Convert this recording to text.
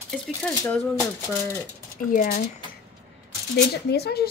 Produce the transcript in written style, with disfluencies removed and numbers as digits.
It's because those ones are burnt. Yeah. These ones just.